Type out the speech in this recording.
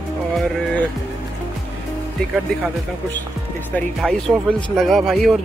और टिकट दिखा देता हूँ कुछ इस तरीके। 250 फिल्स लगा भाई, और।